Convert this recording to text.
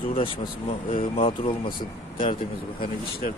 Uğraşmasın, mağdur olmasın derdimiz bu. Hani işler.